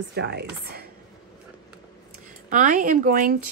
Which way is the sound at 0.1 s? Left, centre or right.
Right.